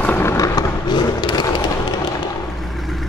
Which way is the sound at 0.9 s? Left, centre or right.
Left.